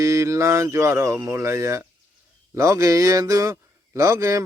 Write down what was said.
လှမ်းကြွတော်မူလျက် လောကီယေသု လောကီ